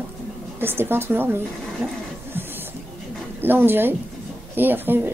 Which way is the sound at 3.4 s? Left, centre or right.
Right.